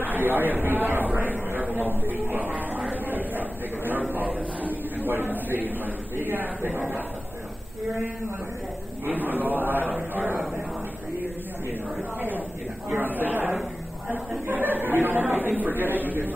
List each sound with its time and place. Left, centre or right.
0.0 s a man's voice: right
9.0 s a man's voice: right
12.2 s a man's voice: right
14.5 s a man's voice: right